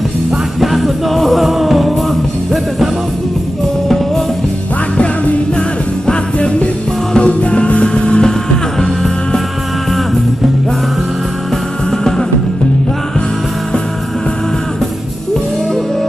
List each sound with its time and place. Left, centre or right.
0.6 s music: centre
4.9 s music: left
6.0 s music: left
8.7 s music: centre